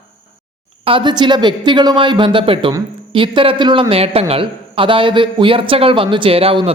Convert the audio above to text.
അത് ചില വ്യക്തികളുമായി ബന്ധപ്പെട്ടും ഇത്തരത്തിലുള്ള നേട്ടങ്ങൾ, അതായത് ഉയർച്ചകൾ വന്നു ചേരാവുന്നതാണ്.